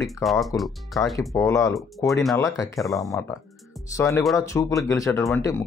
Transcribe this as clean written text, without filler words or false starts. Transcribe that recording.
కాకులు, కాకి పోలాలు, కోడి నల్ల కక్కెరలు అన్నమాట. సో అన్నీ కూడా చూపులు గెలిచేటటువంటి.